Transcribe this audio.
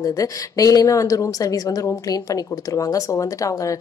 இருந்தது. டெய்லியுமே வந்து ரூம் சர்வீஸ் வந்து ரூம் க்ளீன் பண்ணி கொடுத்துருவாங்க. ஸோ வந்துட்டு அவங்க.